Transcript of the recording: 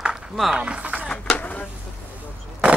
Mam.